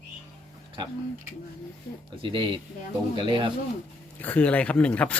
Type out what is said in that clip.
ครับ ก็สิได้ตรงกันเลยครับ คืออะไรครับ 1/2